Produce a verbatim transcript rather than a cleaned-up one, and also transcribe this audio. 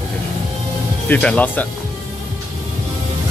Okay. Fifth and last set.